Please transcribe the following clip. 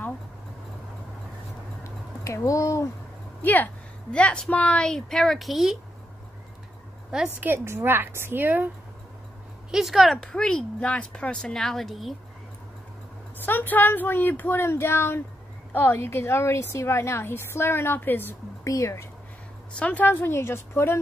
Okay, well, yeah, that's my parakeet. Let's get Drax here. He's got a pretty nice personality. Sometimes when you put him down, oh, you can already see right now, he's flaring up his beard. Sometimes when you just put him